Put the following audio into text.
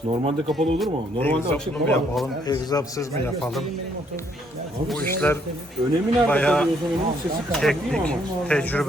Normalde kapalı olur mu? Normalde açık Egzaplı mı baba. yapalım, egzapsız mı yapalım? Bu işler Önemi nerede bayağı kalıyor o zaman? Onun sesi kısık değil mi teknik, ama? tecrübe.